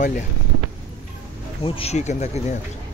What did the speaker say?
Olha, muito chique andar aqui dentro.